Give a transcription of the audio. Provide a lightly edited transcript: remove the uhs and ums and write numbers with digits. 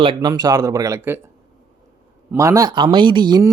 லக்னம் சார்ந்தவர்களுக்கு மன அமைதியின்மை.